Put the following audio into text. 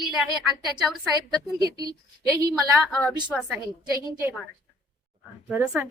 आहे आणि त्याच्यावर साहेब दखल घेतील हेही मला विश्वास आहे. जय हिंद, जय महाराष्ट्र. खरं सांग.